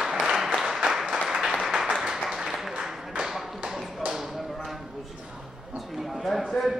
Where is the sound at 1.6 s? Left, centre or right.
Centre.